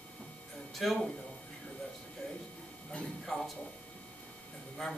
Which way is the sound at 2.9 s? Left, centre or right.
Left.